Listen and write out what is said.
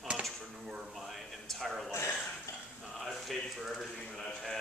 entrepreneur my entire life. I've paid for everything that I've had.